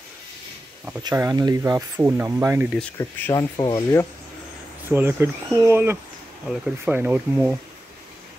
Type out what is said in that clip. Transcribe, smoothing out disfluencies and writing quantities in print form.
I'll try and leave a phone number in the description for all you, so I could call or I could find out more.